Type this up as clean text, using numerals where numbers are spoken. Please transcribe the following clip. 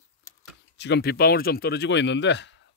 지금 빗방울이 좀 떨어지고 있는데.